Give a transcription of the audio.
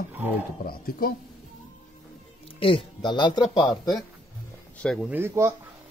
Molto pratico. E dall'altra parte, seguimi di qua.